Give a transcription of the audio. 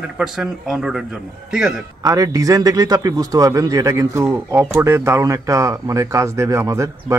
100% on রোডের জন্য, ঠিক আছে। আর এর ডিজাইন দেখলেই তো আপনি বুঝতে পারবেন যে এটা কিন্তু অফ রোডে দারুণ একটা মানে কাজ দেবে আমাদের।